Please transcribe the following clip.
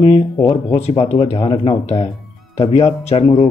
में और बहुत सी बातों का ध्यान रखना होता है, तभी आप चर्म रोग।